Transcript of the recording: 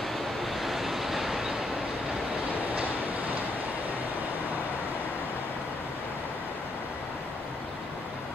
(no speech)